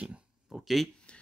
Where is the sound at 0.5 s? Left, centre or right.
Centre.